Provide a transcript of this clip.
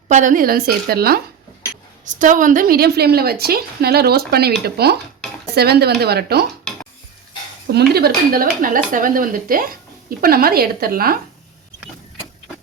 இப்போ அதை வந்து இதில் வந்து சேர்த்துடலாம். ஸ்டவ் வந்து மீடியம் ஃப்ளேமில் வச்சு நல்லா ரோஸ்ட் பண்ணி விட்டுப்போம். செவந்து வந்து வரட்டும். இப்போ முந்திரி பருப்பு இந்த அளவுக்கு நல்லா செவந்து வந்துட்டு இப்போ நம்ம அதை எடுத்துடலாம்.